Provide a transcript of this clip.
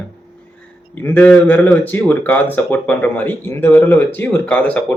இந்த விரலை வச்சு ஒரு காது சப்போர்ட் பண்ணுற மாதிரி இந்த விரலை வச்சு ஒரு காதை சப்போர்ட்.